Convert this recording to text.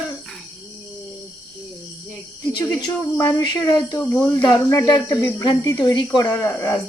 কিছু কিছু মানুষের হয়তো ভুল ধারণাটা একটা বিভ্রান্তি তৈরি করা।